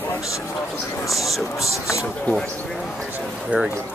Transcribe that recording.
Soaps, so cool. Very good.